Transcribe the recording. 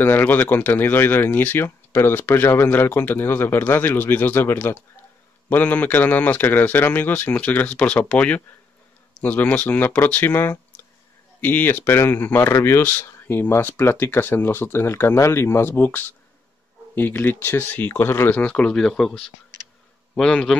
Tener algo de contenido ahí del inicio, pero después ya vendrá el contenido de verdad y los videos de verdad. Bueno, no me queda nada más que agradecer, amigos, y muchas gracias por su apoyo. Nos vemos en una próxima y esperen más reviews y más pláticas en el canal y más bugs y glitches y cosas relacionadas con los videojuegos. Bueno, nos vemos.